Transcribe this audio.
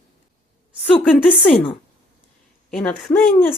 Сукин ти сину. І натхнення.